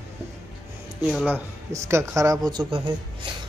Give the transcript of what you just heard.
ये वाला इसका ख़राब हो चुका है।